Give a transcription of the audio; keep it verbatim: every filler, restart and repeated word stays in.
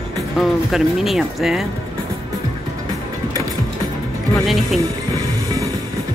Oh, I've got a mini up there. Come on, anything.